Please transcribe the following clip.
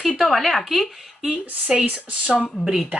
¿Vale? Aquí, y 6 sombritas.